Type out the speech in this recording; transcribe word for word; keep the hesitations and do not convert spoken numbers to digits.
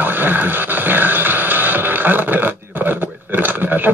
I like that idea, by the way, that it's the national.